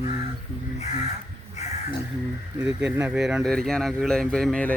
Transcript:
இதுக்கு என்ன பேராண்டு தெரியும். நான் கீழே போய் மேலே.